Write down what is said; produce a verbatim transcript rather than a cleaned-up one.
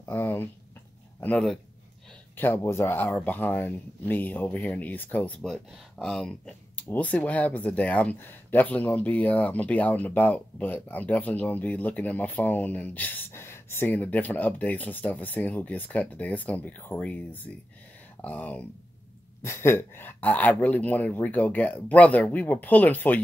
Um, I know the Cowboys are an hour behind me over here in the East Coast, but um, we'll see what happens today. I'm definitely gonna be, uh, I'm gonna be out and about, but I'm definitely gonna be looking at my phone and just seeing the different updates and stuff and seeing who gets cut today. It's gonna be crazy. Um, I, I really wanted Rico Ga- brother, we were pulling for you.